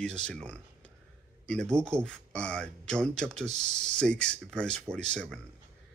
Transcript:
Jesus alone. In the book of John chapter 6, verse 47.